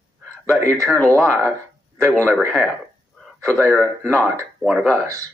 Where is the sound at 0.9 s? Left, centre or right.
Centre.